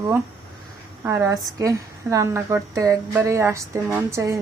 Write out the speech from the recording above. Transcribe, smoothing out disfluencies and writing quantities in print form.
আর আজকে রান্না করতে একবারেই আসতে মন চাই।